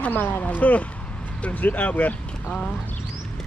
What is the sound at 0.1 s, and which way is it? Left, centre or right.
Speech, left.